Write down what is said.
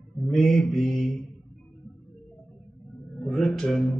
May be written.